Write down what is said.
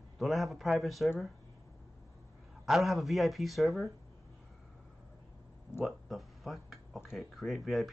Don't I have a private server? I don't have a VIP server? What the fuck? Okay, create VIP.